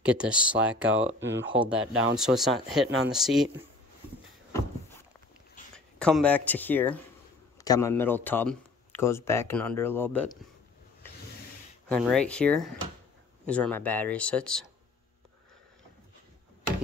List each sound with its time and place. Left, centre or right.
0.0 s speech: centre
1.2 s speech: right
1.5 s speech: centre
5.9 s speech: centre
11.9 s speech: centre